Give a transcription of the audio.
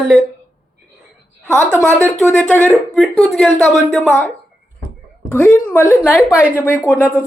हा तर मादर चोद्याच्या घरी पिटूच गेलता म्हणते. माय बहीण, मला नाही पाहिजे बाई कोणाचं.